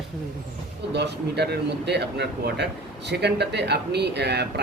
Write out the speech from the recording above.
10 মিটারের মধ্যে আপনার কোয়ার্টার, সেখানটাতে আপনি।